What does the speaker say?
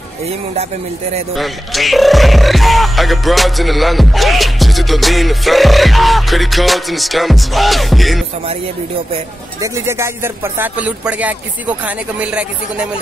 यही मुंडा पे मिलते रहे दोस्तों। I got broads in Atlanta, just to lean the family. Credit cards and the scammers. हमारी ये वीडियो पे देख लीजिए गाइस, इधर प्रसाद पे लूट पड़ गया है, किसी को खाने को मिल रहा है, किसी को नहीं मिल रहा।